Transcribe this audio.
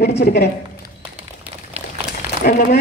பிடிச்சிருக்கிறேன். அந்த மாதிரி.